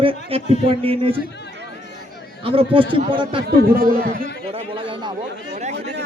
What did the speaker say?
একটি পয়েন্ট নিয়ে নিয়েছে। আমরা পশ্চিম পাড়া টাট্টু ঘোড়া বলে থাকি।